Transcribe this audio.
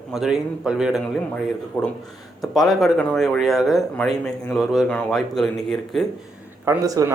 மதுரையின் பல்வேறு இடங்களிலும் மழை இருக்கக்கூடும். இந்த பாலக்காடு கணவாய் வழியாக மழை மேகங்கள் வருவதற்கான வாய்ப்புகள் இன்றைக்கி இருக்குது. கடந்த சில